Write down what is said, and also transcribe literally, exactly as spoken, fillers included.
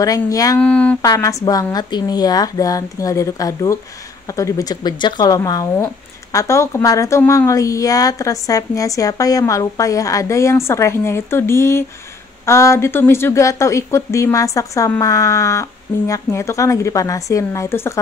Goreng yang panas banget ini ya, dan tinggal diaduk-aduk atau dibejek-bejek kalau mau. Atau kemarin tuh mak ngeliat resepnya siapa ya, mak lupa ya, ada yang serehnya itu di uh, ditumis juga atau ikut dimasak sama minyaknya itu kan lagi dipanasin. Nah itu sekalian.